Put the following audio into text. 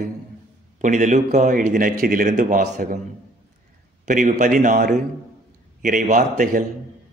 புனித லூக்கா எழுதின நற்செய்தியிலிருந்து வாசகம். பிரிவு 16. இறை வார்த்தைகள்.